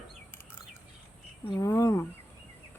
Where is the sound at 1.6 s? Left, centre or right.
Left.